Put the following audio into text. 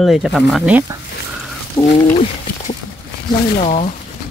เลยจะประมาณเนี้ย อุ้ย ร่อยหรอ